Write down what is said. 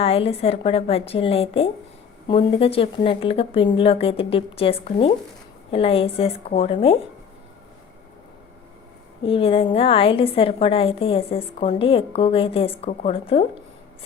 Oil సరిపడా బజ్జీలను అయితే ముందుగా చెప్పినట్లుగా పిండిలోకి అయితే డిప్ చేసుకుని ఇలా వేసేసుకోవడమే. ఈ విధంగా ఆయిల్ సరిపడా అయితే వేసేసుకోండి, ఎక్కువగా అయితే వేసుకోకూడదు.